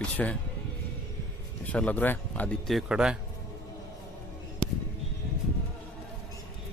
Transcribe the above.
पीछे ऐसा लग रहा है आदित्य खड़ा है।